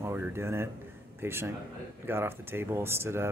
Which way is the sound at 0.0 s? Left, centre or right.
Centre.